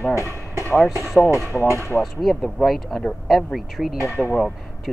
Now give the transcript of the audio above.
Learn. Our souls belong to us. We have the right under every treaty of the world to